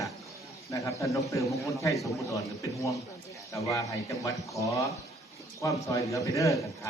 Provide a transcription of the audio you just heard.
นะครับท่านดรมงคลชัยสมบุตรก็เป็นห่วง แต่ว่าให้จังหวัดขอ ความซอยเหลือไปเด้อกัน